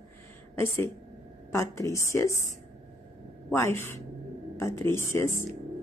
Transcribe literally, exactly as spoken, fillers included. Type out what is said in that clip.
Vai ser Patricia's wife. Patricia's.